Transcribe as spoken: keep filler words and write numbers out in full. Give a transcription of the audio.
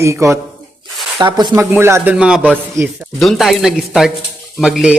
Ikot. Tapos magmula doon mga boss is doon tayo nag-start mag-lay.